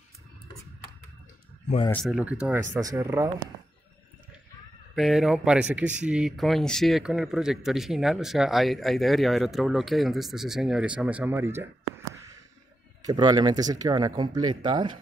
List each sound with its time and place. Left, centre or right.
1.9 s speech: centre
4.9 s speech: centre